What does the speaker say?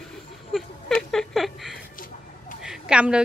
Cầm được.